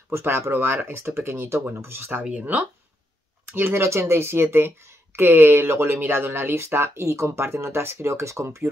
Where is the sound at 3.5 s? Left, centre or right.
Right.